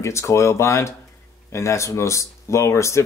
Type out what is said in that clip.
Gets coil bind, and that's when those lower stiff.